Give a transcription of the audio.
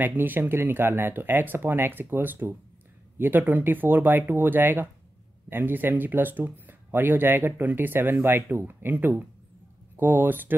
Magnesium के लिए निकालना है तो x upon x equals to, ये तो 24/2 हो जाएगा, mg से mg plus 2, और ये हो जाएगा 27/2 into cost.